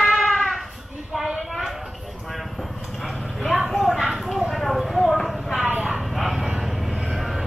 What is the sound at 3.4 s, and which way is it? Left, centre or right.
Vehicle, centre.